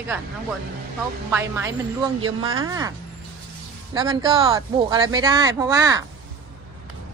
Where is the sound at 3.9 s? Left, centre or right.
Centre.